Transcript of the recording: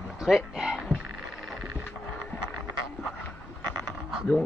Montrer. Donc.